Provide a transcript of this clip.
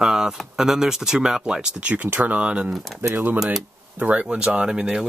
And then there's the two map lights that you can turn on, and they illuminate the right ones on. I mean, they